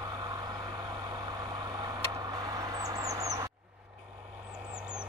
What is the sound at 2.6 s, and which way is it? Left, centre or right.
Bird, right.